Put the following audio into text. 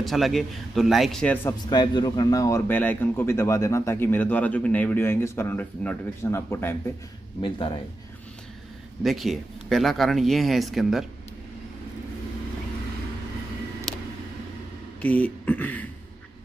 अच्छा लगे तो like share subscribe जरूर करना और बेल आइकन को भी दबा देना ताकि मेरे द्वारा जो भी नए वीडियो आएंगे उसका नोटिफिकेशन आपको टाइम पे मिलता रहे। देखिए, पहला कारण ये है इसके अंदर कि।